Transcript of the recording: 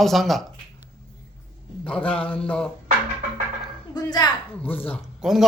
नाव सांगा. दादा आनंद गुंजाळ. गुंजा. कोण?